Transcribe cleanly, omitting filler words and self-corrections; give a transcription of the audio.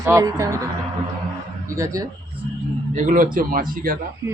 সব ঠিক আছে। এগুলো হচ্ছে মাছি গাঁদা।